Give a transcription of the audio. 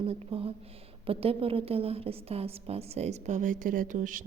Твого, бо Ти породила Христа, Спаса і Збавителя душ.